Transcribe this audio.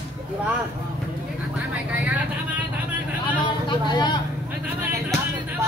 Chị ba.